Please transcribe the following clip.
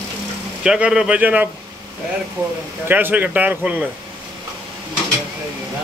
क्या कर रहे हो भाईजान आप? टायर खोल रहे हैं। कैसे टायर खोलना है?